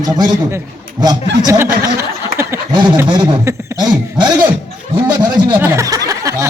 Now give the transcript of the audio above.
Very good. वा, किती छान करतात. Very good, very good. नाही, व्हेरी गुड. हिंमत हरायची नाही आपल्याला.